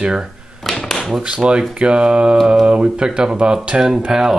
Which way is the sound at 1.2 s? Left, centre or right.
Centre.